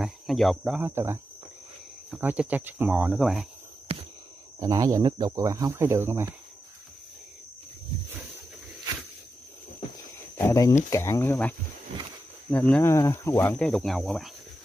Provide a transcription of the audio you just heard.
Nó dột đó hết rồi bạn. Nó có chết chắc chắc mò nữa các bạn. Từ nãy giờ nước đục các bạn không thấy đường các bạn. Tại đây nước cạn nữa các bạn, nên nó quận cái đục ngầu các bạn.